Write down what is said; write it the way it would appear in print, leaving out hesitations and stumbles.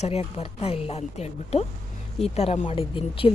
ಸರಿಯಾಗಿ ಬರ್ತಾಯಿಲ್ಲ ಅಂತೇಳ್ಬಿಟ್ಟು ಈ ಥರ ಮಾಡಿದ್ದೀನಿ.